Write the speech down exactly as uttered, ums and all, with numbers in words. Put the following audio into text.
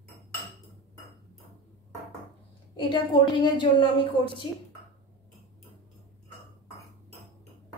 এটা কোটিংয়ের জন্য আমি করছি।